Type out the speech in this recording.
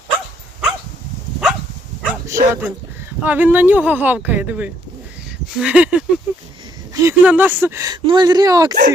О, ще один. А, він на нього гавкає, диви. Він на нас ноль реакції.